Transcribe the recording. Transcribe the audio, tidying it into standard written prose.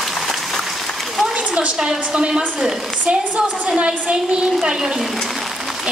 本日の司会を務めます戦争させない千人委員会より、